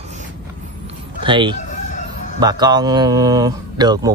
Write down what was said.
Thì bà con được một.